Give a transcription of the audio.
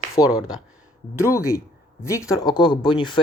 Форварда. Другий Віктор Окох.